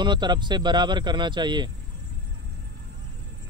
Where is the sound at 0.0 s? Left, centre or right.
Centre.